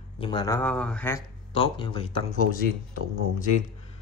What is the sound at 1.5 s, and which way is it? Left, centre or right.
Speech, centre.